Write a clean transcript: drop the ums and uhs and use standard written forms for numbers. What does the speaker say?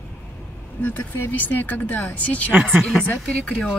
Ну так ты объясняй, когда? Сейчас или за перекрестком.